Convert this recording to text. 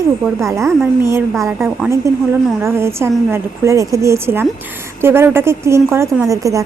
রূপোর বালা, আমার মেয়ের বালাটা অনেক দিন হলো নোংরা হয়েছে, আমি খুলে রেখে দিয়েছিলাম। তো এবার ওটাকে ক্লিন করা তোমাদেরকে।